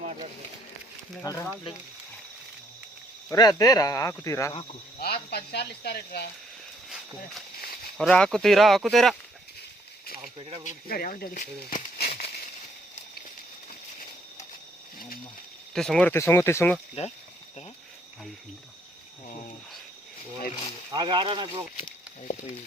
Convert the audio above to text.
ఒరే అదేరా ఆకు తీరా. ఆకు 10 సార్లు ఇస్తారట్రా. ఒరే ఆకు తీరా, ఆకు తీరా. తెసొంగ తెసొంగ తెసొంగ. అయిపోయింది.